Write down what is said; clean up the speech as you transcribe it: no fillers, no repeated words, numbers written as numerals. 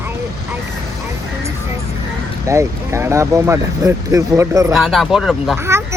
I think so. டேய், Canada போக மாட்டேன், போட்டு. நான் தான் போட்டு தான். I have to.